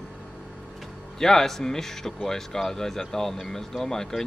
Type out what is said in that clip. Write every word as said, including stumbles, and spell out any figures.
Jā, esmu izštukojis, kādu vajadzētu alnim. Es domāju, ka